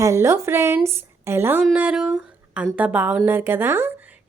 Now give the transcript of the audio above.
Hello friends, ఎలా ఉన్నారు? అంతా బాగున్నారు కదా?